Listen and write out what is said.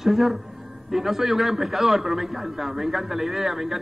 Señor. Y no soy un gran pescador, pero me encanta la idea, me encanta.